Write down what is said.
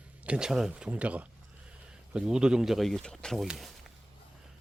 괜찮아요, 종자가. 우도 종자가 이게 좋더라고 이게.